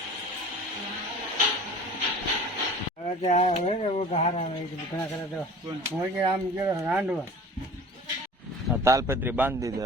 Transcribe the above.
હવે તે આ હોય ને ઘારા ઘણા ખરા તો હું કે આમ ગયો રાંડવા. તાલપત્રી બાંધી દીધા.